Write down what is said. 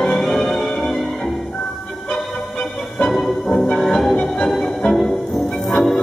(no speech)